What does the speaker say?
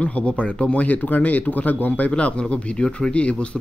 হ'ব পাৰে। তো মই সেইটো কাৰণে এইটো কথা গম পাই পেলাই আপোনালোকক ভিডিঅ' থ্ৰুৱেদি এই বস্তু।